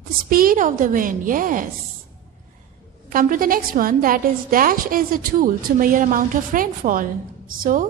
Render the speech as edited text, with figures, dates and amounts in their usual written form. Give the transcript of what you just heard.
The speed of the wind, yes. Come to the next one, that is dash is a tool to measure amount of rainfall. So